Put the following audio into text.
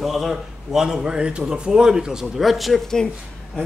The other 1 over a to the 4 because of the redshifting. And